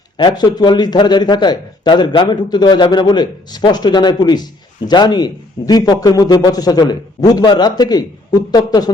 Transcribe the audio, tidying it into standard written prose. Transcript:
144 ধারা জারি থাকায় তাদের গ্রামে ঢুকতে দেওয়া যাবে না বলে স্পষ্ট জানায় পুলিশ, যা নিয়ে দুই পক্ষের মধ্যে বচসা চলে। বুধবার রাত থেকেই উত্তপ্ত।